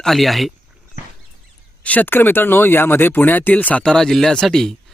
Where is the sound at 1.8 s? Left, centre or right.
Left.